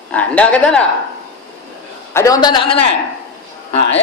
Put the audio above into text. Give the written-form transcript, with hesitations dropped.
Ha, nak kata tak? Ada orang tak nak angkat tangan? Ha, ya.